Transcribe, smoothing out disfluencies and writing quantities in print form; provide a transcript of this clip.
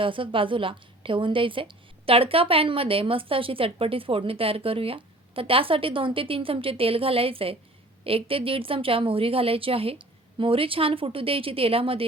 असंच बाजूला ठेवून द्यायचे. तडका पॅनमध्ये मस्त अशी चटपटीत फोडणी तयार करूया. तर त्यासाठी 2 ते 3 चमचे तेल घालायचं आहे. 1 ते 1.5 चमचा मोहरी घालायची आहे. मोहरी छान फुटू द्यायची तेलामध्ये.